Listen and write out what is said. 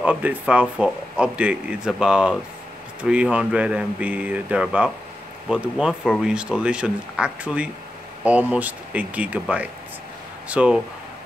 Update file for update is about 300 MB thereabout, but the one for reinstallation is actually almost a gigabyte. So